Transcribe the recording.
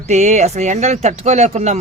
అసలు ఎండలు తట్టుకోలేకున్నాం.